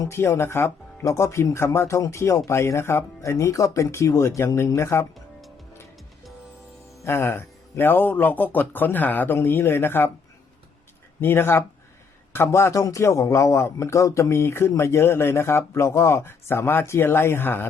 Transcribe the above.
เที่ยวนะครับ เราก็พิมพ์คำว่าท่องเที่ยวไปนะครับ อันนี้ก็เป็น keyword อย่างหนึ่งนะครับ แล้วเราก็กดค้นหาตรงนี้เลยนะครับ นี่นะครับ คำว่าท่องเที่ยวของเราอ่ะมันก็จะมีขึ้นมาเยอะเลยนะครับ เราก็สามารถที่จะไล่หา